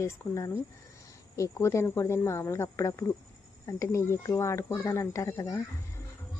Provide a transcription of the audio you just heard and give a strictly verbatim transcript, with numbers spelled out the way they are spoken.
వేసుకున్నాను. ఎక్కువ తినకూడదని మామూలుగా అప్పుడప్పుడు, అంటే నెయ్యి ఎక్కువ వాడకూడదని అంటారు కదా.